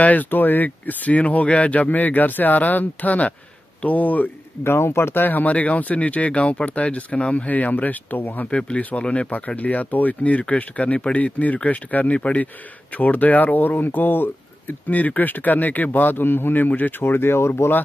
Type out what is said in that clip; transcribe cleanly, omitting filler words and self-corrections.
Guys तो एक scene हो गया, जब मैं घर से आ रहा था ना तो गांव पड़ता है, हमारे गांव से नीचे एक गांव पड़ता है जिसका नाम है यमरेश। तो वहां पे पुलिस वालों ने पकड़ लिया। तो इतनी रिक्वेस्ट करनी पड़ी, इतनी रिक्वेस्ट करनी पड़ी, छोड़ दो यार। और उनको इतनी रिक्वेस्ट करने के बाद उन्होंने मुझे छोड़ दिया और बोला।